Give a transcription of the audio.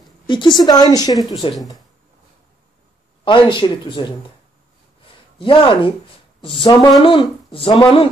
İkisi de aynı şerit üzerinde. Aynı şerit üzerinde. Yani zamanın